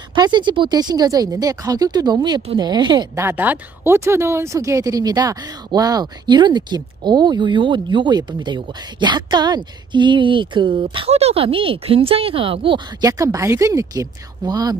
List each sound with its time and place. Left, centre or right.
0.1 s speech: centre